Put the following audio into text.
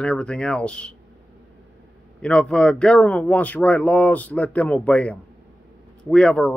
and everything else. You know, if a government wants to write laws, let them obey them. We have our